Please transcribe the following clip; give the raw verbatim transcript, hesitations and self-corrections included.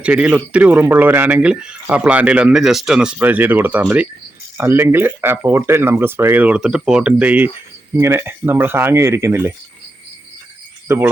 ചെടിയിൽ ഒത്തിരി ഉറുമ്പുള്ളവരാണെങ്കിൽ ആ പ്ലാന്റിൽ ഒന്ന് ജസ്റ്റ് ഒന്ന് സ്പ്രേ ചെയ്ത് കൊടുത്താൽ മതി. അല്ലെങ്കിൽ ആ പോട്ടിൽ നമുക്ക് സ്പ്രേ ചെയ്ത് കൊടുത്തിട്ട് പോട്ടിന്റെ ഈ ഇങ്ങനെ നമ്മൾ ഹാങ് ചെയ്തിരിക്കുന്നില്ലേ, ഇത്.